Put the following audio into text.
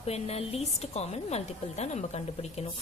என்ன? Least common multiple தான் நம்ம கண்டுபிடிக்கணும்.